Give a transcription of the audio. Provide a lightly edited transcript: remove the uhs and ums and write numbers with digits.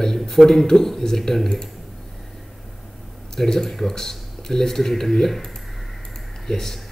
Value 14 2 is returned here. That is how it works. Let's do return here. Yes.